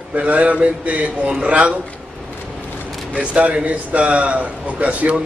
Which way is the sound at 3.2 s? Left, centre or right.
Right.